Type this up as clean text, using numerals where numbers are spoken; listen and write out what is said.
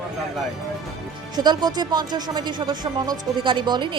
শীতলকুচি পঞ্চায়েত সমিতির সদস্য মনোজ অধিকারী বলেন,